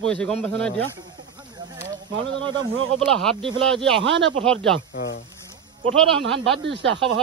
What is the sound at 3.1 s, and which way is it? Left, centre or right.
Speech, centre.